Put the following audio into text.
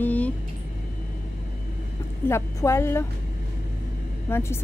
La poêle 28.